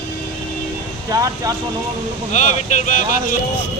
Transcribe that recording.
4, 499.